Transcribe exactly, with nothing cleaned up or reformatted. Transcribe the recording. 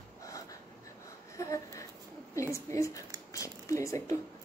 Please please please একটু।